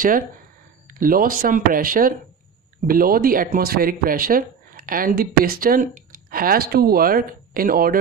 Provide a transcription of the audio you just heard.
Lost some pressure below the atmospheric pressure, and the piston has to work in order.